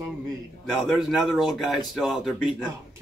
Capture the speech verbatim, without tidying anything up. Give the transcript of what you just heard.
So neat. Now, there's another old guy still out there beating it.